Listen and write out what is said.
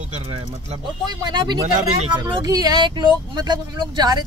कर रहा है, मतलब और कोई मना भी नहीं कर रहा है। हम लोग ही है एक लोग, मतलब हम लोग जा रहे।